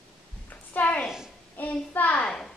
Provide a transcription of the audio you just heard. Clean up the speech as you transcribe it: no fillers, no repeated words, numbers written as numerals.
Starting in 5,